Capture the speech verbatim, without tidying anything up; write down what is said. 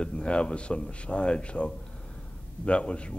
Didn't have us on the side, so that was.